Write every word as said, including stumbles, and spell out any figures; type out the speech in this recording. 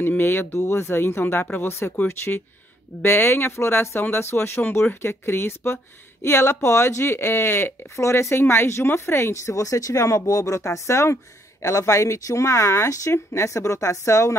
E meia, duas aí, então dá pra você curtir bem a floração da sua Schomburgkia crispa. E ela pode é, florescer em mais de uma frente. Se você tiver uma boa brotação, ela vai emitir uma haste nessa brotação, na